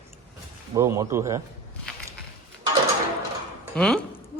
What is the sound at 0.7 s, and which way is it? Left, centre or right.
Speech, centre.